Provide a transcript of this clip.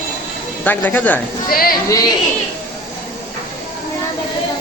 দাগ দেখা যায়?